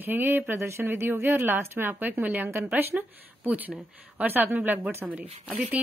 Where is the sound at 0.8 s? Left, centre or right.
Right.